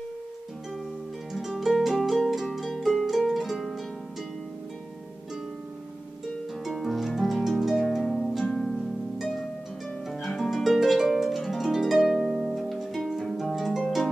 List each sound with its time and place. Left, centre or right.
1.3 s harp: centre
2.0 s music: centre
6.6 s harp: centre
8.0 s harp: centre
8.4 s music: centre
10.5 s harp: centre
13.6 s harp: centre